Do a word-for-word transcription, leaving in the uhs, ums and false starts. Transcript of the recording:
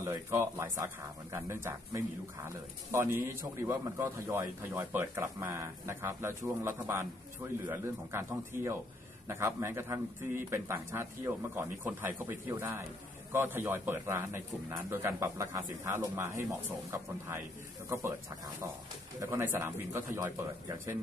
เลยก็หลายสาขาเหมือนกันเนื่องจากไม่มีลูกค้าเลย ตอนนี้โชคดีว่ามันก็ทยอยทยอยเปิดกลับมานะครับแล้วช่วงรัฐบาลช่วยเหลือเรื่องของการท่องเที่ยวนะครับแม้กระทั่งที่เป็นต่างชาติเที่ยวเมื่อก่อนนี้คนไทยก็ไปเที่ยวได้ ก็ทยอยเปิดร้านในกลุ่มนั้น โดยการปรับราคาสินค้าลงมาให้เหมาะสมกับคนไทย แล้วก็เปิดสาขาต่อ แล้วก็ในสนามบินก็ทยอยเปิด อย่างเช่น